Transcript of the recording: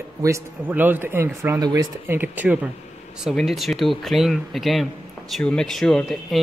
Waste load the ink from the waste ink tube. So we need to do clean again to make sure the